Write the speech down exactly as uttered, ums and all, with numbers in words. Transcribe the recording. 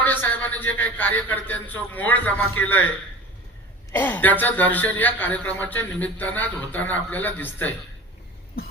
साहेबांनी जे काही कार्यकर्त्यांचं मोहळ जमा केलंय, त्याचं दर्शन या कार्यक्रमाच्या निमित्तानं आज होताना आपल्याला दिसतंय.